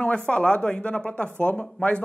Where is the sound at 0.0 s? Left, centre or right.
Left.